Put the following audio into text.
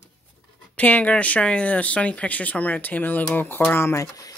Today I'm going to show you the Sony Pictures Home Entertainment logo core on my